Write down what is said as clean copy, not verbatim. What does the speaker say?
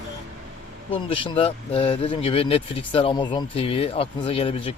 Bunun dışında dediğim gibi Netflix'ler, Amazon TV, aklınıza gelebilecek.